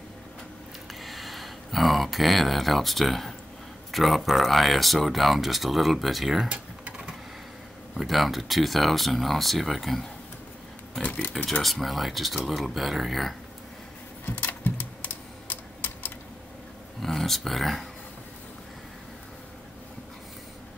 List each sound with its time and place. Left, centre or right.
1.0 s speech: centre
6.5 s typing: centre
7.9 s speech: centre
11.1 s a sound: left
11.6 s speech: centre
14.2 s typing: left
17.0 s speech: centre